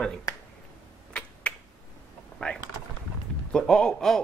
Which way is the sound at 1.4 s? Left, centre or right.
Centre.